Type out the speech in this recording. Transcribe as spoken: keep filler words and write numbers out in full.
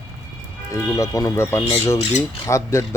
এগুলা কোনো ব্যাপার না, যদি খাদ্যের।